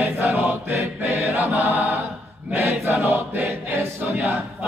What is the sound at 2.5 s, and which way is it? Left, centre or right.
Choir, right.